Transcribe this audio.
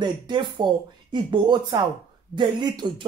Dem dey for Igboho town, dem lead to.